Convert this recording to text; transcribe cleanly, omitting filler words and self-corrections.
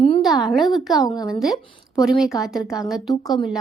இந்த அளவுக்கு அவங்க வந்து பொறுமை காத்திருக்காங்க. தூக்கம் இல்லாமல்.